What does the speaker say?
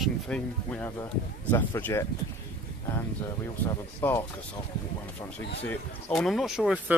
Theme, we have a Zaffre jet, and we also have a Barker, so I'll put one in front so you can see it. Oh, and I'm not sure if